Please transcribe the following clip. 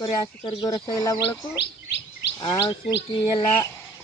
କରି ଆସିକରି ଘରେ ଶୋଇଲା ବେଳକୁ ଆଉ ସେମିତି ହେଲା।